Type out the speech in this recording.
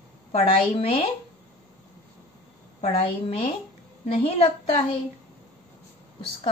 पढ़ाई में नहीं लगता है। उसका।